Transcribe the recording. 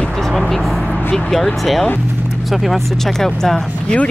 Just one big, big yard sale. So if he wants to check out the beauty.